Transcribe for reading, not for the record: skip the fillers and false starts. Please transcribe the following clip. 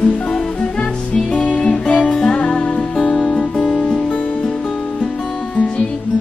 と暮らしてた。